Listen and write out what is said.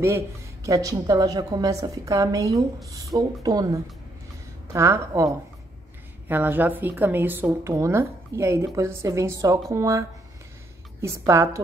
Que a tinta ela já começa a ficar meio soltona, tá? Ó, ela já fica meio soltona e aí depois você vem só com a espátula.